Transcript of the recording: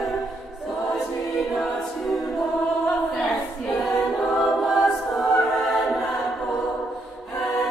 Thought he not to love, 30. And all was for an apple.